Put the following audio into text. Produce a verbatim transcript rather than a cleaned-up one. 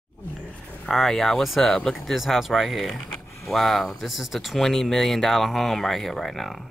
All right, y'all, what's up? Look at this house right here. Wow, this is the twenty million dollar home right here right now.